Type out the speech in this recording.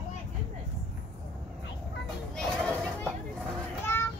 Yeah.